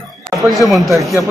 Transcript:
आपण जे म्हणताय की आपण.